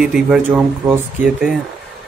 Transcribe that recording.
River जो हम cross किए थे।